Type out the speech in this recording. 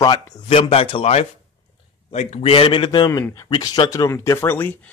brought them back to life, like reanimated them and reconstructed them differently.